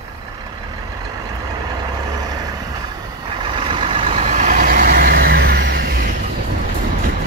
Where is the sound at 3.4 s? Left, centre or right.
Right.